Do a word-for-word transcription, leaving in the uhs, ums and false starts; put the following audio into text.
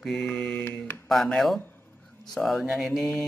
B panel, soalnya ini.